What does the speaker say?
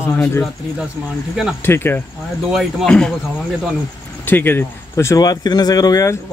हाँ जी। शिवरात्रि का सामान, ठीक है ना। ठीक है। हाँ, दो आइटम आपको दिखावांगे ਤੁਹਾਨੂੰ। ठीक है जी। तो शुरुआत कितने से करोगे आज?